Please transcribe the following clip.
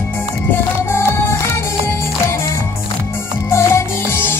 今日もあるからほら。